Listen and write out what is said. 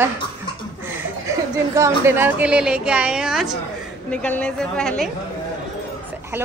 जिनको हम डिनर के लिए लेके आए हैं आज निकलने से पहले। हेलो।